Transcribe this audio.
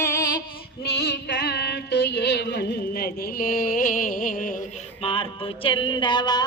నీకంటూ ఏమున్నదిలే, మార్పు చెందవా.